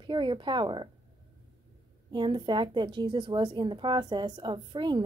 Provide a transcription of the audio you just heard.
Superior power, and the fact that Jesus was in the process of freeing